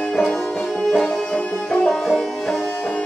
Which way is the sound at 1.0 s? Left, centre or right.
Centre.